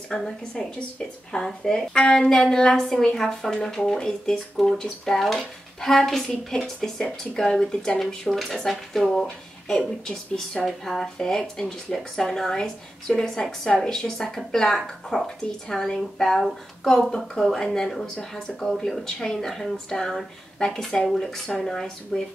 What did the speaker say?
And like I say, it just fits perfect. And then the last thing we have from the haul is this gorgeous belt. Purposely picked this up to go with the denim shorts as I thought it would just be so perfect and just look so nice. So it looks like so. It's just like a black croc detailing belt, gold buckle, and then also has a gold little chain that hangs down. Like I say, will look so nice with